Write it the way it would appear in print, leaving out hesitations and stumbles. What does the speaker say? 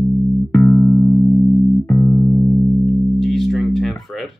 D string 10th fret.